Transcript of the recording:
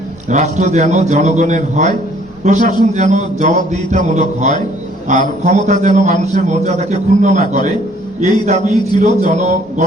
রাষ্ট্র যেন জনগণের হয়, প্রশাসন যেন জবাবদিহিতামূলক হয়, আর ক্ষমতা যেন মানুষের মর্যাদাকে ক্ষুণ্ণ না করে, এই দাবি ছিল।